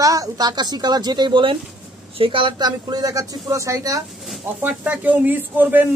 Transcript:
আকাশি কালার যেটাই বলেন সেই কালারটা আমি খুলে দেখাচ্ছি পুরো শাড়িটা। অফারটা কেউ মিস করবেন।